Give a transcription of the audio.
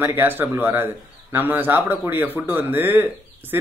மாதிரி gas trouble வராது. நம்ம சாப்பிடக்கூடிய ஃபுட்டு வந்து.